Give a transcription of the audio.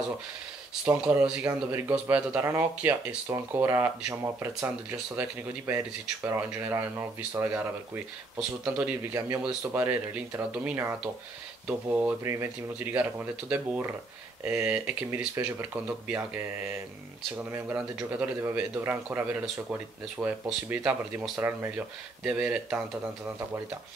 Sto ancora rosicando per il gol sbagliato da Ranocchia e sto ancora, diciamo, apprezzando il gesto tecnico di Perisic, però in generale non ho visto la gara, per cui posso soltanto dirvi che a mio modesto parere l'Inter ha dominato dopo i primi 20 minuti di gara, come ha detto De Boer, e che mi dispiace per Kondogbia, che secondo me è un grande giocatore, dovrà ancora avere le sue possibilità per dimostrare al meglio di avere tanta tanta tanta qualità.